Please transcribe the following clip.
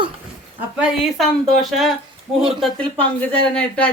അപ്പൊ ഈ സന്തോഷ മുഹൂർത്തത്തിൽ പങ്കുചേരാനായിട്ട്.